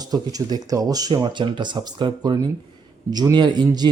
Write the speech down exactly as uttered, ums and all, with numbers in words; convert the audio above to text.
কিছু দেখতে অবশ্যই আমার চ্যানেলটা সাবস্ক্রাইব করে নিন। Junior engineer.